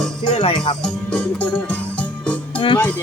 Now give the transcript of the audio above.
ชื่ออะไรครับ ไม่